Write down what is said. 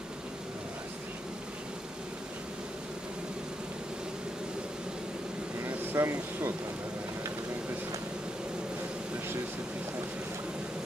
Не саму сота, наверное, десь до 60 сантиметрів.